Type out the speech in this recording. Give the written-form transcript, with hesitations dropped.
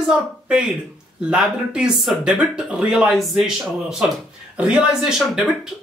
Are paid, liabilities debit, realization debit.